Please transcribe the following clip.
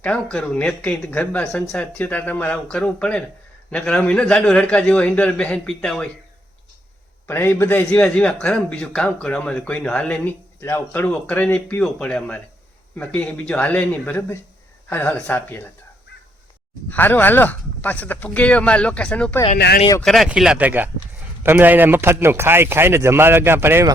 કામ કરવું ને કંઈ ઘરમાં સંસાર થયો તો તમારે આવું કરવું પડે ને, નકર અમે ન જાડો રડકા જેવો હિંડોર બહેન પીતા હોય. પણ એ બધા જીવા જીવા કરમ, બીજું કામ કરો, અમારે કોઈનું હાલે નહીં, એટલે આવું કડવો કરે નહીં, પીવો પડે અમારે. એમાં કંઈ બીજું હાલે નહીં, બરાબર? હાલો હાલો, સા પીએલા તો સારું. હાલો, પાછો તો પૂગી ગયો મારા લોકેશન ઉપર અને આણી કરા ખીલા ભેગા. તમે એને મફતનું ખાઈ ખાઈને જમાવે ગયા, પણ એમાં.